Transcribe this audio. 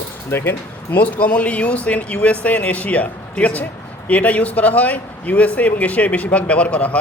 দেখেন, most commonly use in USA and Asia, ঠিক আছে? এটা ইউজ করা হয় ইউএসএ এবং এশিয়ায় বেশিরভাগ ব্যবহার করা হয়।